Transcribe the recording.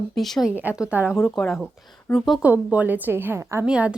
বিষয়ে এত তাড়াহুড়ো করা হোক। রূপকও বলে যে হ্যাঁ, আমি।